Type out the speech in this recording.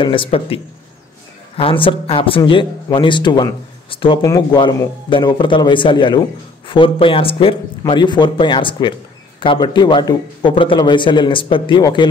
నిష్పత్తి. Answer option A 1:1. స్తూపము గోళము దాని ఉపరితల వైశాల్యాలు 4 pi r square మరియు 4 pi r square కాబట్టి వాటి ఉపరితల వైశాల్యాల నిష్పత్తి ఒకేలా.